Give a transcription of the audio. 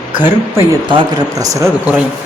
கருப்பையை தாக்குற ப்ரெஷர் அது குறையும்.